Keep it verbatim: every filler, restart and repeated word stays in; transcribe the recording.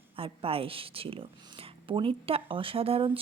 আর পায়েস ছিল। পনিরটা অসাধারণ।